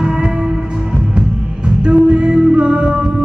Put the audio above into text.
The wind blows.